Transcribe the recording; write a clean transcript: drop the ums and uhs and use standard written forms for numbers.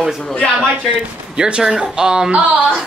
Yeah, my turn. Your turn.